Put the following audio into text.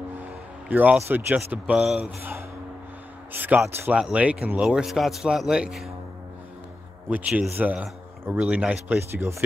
You're also just above Scotts Flat Lake and Lower Scotts Flat Lake, which is a really nice place to go fishing.